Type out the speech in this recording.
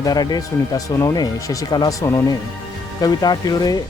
Darade, Sunita Sonawane, Shashikala Sonawane, Kavita Tilure.